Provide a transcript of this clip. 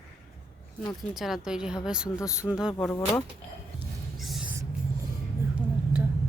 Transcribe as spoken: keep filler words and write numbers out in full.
নতুন চারা তৈরি হবে, সুন্দর সুন্দর বড় বড়। দেখুন একটা।